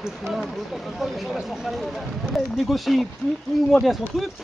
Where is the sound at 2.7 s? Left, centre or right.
Centre.